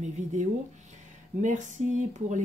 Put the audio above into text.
Mes vidéos. Merci pour les